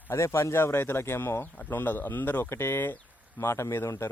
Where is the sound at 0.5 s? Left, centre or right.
Left.